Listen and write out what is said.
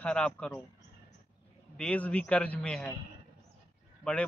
खराब करो, देश भी कर्ज में है। बड़े।